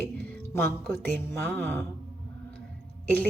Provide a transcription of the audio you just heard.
ಮಂಕುತಿಮ್ಮ. ಇಲ್ಲಿ.